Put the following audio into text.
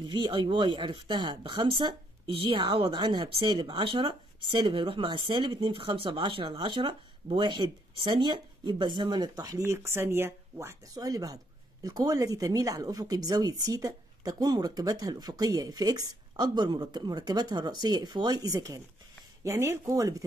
VIY عرفتها ب5، ال G هعوض عنها بسالب 10، السالب هيروح مع السالب، 2 في 5 ب10 على 10 ب1 ثانية، يبقى زمن التحليق ثانية واحدة. السؤال اللي بعده، القوة التي تميل على الأفق بزاوية سيتا تكون مركباتها الأفقية Fx أكبر مركباتها الرأسية Fy إذا كانت. يعني إيه القوة اللي